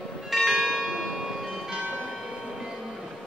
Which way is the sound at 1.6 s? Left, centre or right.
Right.